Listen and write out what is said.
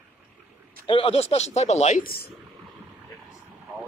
Are those special type of lights?